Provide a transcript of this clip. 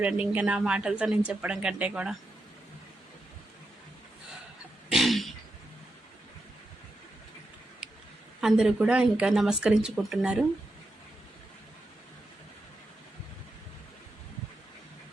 చూడండి, ఇంకా నా మాటలతో నేను చెప్పడం కంటే కూడా. అందరూ కూడా ఇంకా నమస్కరించుకుంటున్నారు.